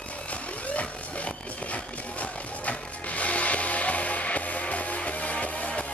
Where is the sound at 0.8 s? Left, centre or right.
Left.